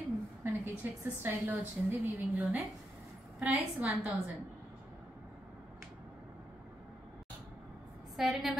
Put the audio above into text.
మనకి చెక్స్ స్టైల్లో వచ్చింది వీవింగ్లోనే. Price 1000. Sari number